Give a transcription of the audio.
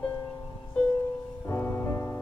(no speech)